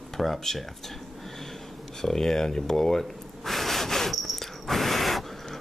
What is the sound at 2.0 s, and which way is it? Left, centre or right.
Speech, centre.